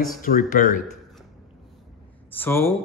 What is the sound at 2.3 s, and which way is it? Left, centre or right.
Speech, centre.